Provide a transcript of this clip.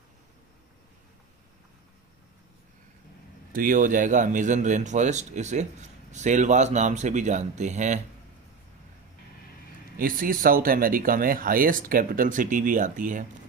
तो ये हो जाएगा Amazon rain forest, इसे सेलवास नाम से भी जानते हैं। इसी साउथ अमेरिका में highest capital city भी आती है।